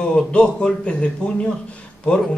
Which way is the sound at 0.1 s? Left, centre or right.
Centre.